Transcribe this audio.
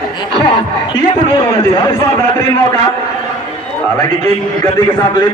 हाँ, ये फुटबॉल होना चाहिए। और इस बार बेहतरीन मौका, हालांकि किक गति के साथ।